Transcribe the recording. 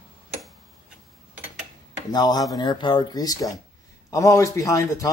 And now I'll have an air-powered grease gun. I'm always behind the times.